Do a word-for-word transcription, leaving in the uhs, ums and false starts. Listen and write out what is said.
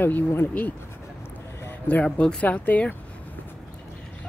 You want to eat. There are books out there.